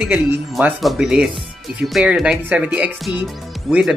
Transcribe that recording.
Mas mabilis if you pair the 9070 XT with the